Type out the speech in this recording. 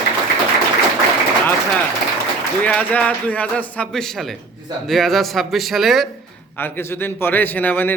আচ্ছা, 2026 সালে, 2026 সালে আর কিছুদিন পরে সেনাবাহিনীর।